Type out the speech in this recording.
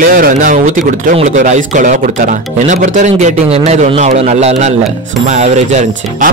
Flavour வந்து அவன் ஊற்றி கொடுத்துட்டு உங்களுக்கு ஒரு ஐஸ் கோலாவாக கொடுத்துறான். என்ன பொறுத்தவரைக்கும் கேட்டிங்கன்னா இது ஒன்றும் அவ்வளோ நல்லாலாம் இல்லை, சும்மா ஆவரேஜாக இருந்துச்சு.